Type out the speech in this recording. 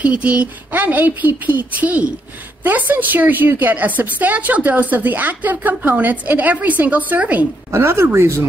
APD, and APPT. This ensures you get a substantial dose of the active components in every single serving. Another reason